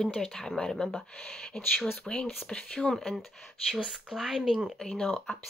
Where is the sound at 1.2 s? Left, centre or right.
Left.